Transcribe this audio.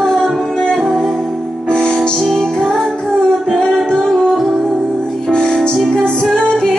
ね。近くて遠い近すぎ。